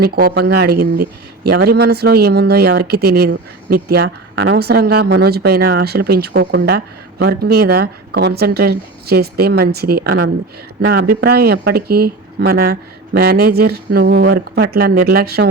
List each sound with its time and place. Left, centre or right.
0.0 s speech: right